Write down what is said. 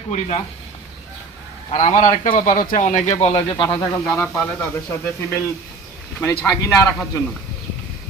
করি না। আর আমার আরেকটা ব্যাপার হচ্ছে, অনেকে বলে যে পাঠা ছাগল যারা পালে তাদের সাথে ফিমেল মানে ছাগি না রাখার জন্য।